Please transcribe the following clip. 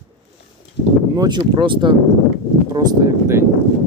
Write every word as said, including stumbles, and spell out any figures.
Ночью просто, просто як день.